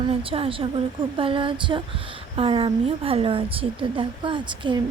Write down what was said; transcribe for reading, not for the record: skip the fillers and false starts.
আছো? আশা করি খুব ভালো আছো, আর আমিও ভালো আছি। তো দেখো, আজকের